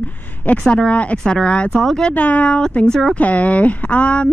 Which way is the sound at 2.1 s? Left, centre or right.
Left.